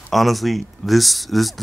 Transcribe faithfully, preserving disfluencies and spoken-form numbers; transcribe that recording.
Honestly, this this.